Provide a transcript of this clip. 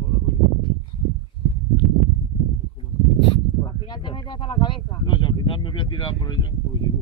Al final te metes hasta la cabeza. No, si al final me voy a tirar por ella. Por.